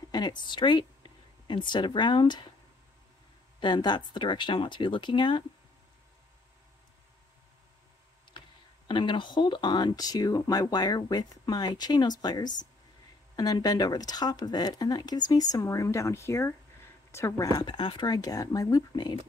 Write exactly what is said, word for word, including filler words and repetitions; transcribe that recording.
and it's straight instead of round, then that's the direction I want to be looking at. And I'm gonna hold on to my wire with my chain nose pliers and then bend over the top of it, and that gives me some room down here to wrap after I get my loop made.